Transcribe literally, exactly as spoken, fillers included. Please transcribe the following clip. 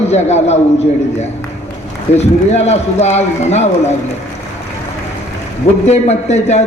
जगाला उजेड द्या. हे सूर्याला सुद्धा आज म्हणावं लागलं. बुद्धिमत्तेच्या.